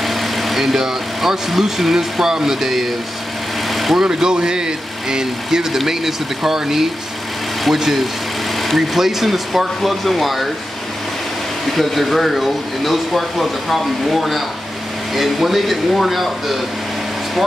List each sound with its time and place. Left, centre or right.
0.0 s speech: centre
3.7 s vehicle: centre
4.0 s speech: centre
11.7 s speech: centre